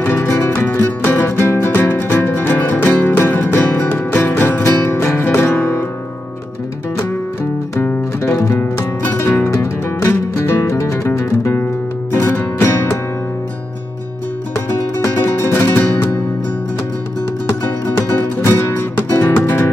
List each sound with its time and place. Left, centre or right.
0.1 s music: left
8.4 s music: left
15.2 s music: left
17.8 s music: left